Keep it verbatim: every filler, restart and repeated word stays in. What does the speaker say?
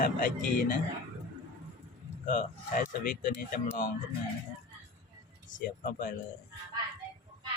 ไอ จี นะ ก็ใช้สวิตช์ตัวนี้จำลองขึ้นมานะฮะ เสียบเข้าไปเลย